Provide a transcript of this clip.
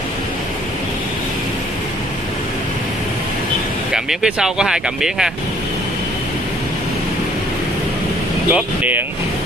Cảm biến phía sau có hai cảm biến ha. Cốp điện.